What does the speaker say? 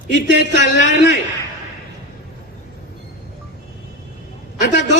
इथे चालणार नाही. आता.